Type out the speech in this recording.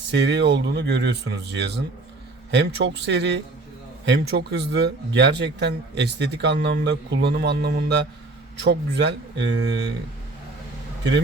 Seri olduğunu görüyorsunuz cihazın. Hem çok seri hem çok hızlı. Gerçekten estetik anlamda, kullanım anlamında çok güzel.